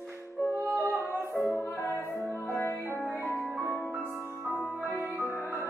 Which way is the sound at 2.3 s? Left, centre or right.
Left.